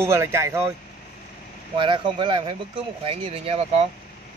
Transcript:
Mua về là chạy thôi. Ngoài ra không phải làm hay bất cứ một khoản gì nữa nha bà con.